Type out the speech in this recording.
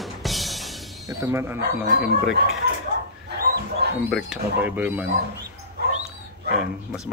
Ito man anak ng Embrek. Embrek tsaka Biberman. Ayan, mas